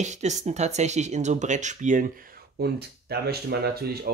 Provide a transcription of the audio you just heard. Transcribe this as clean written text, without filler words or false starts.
Schlechtesten tatsächlich in so Brettspielen. Und da möchte man natürlich auch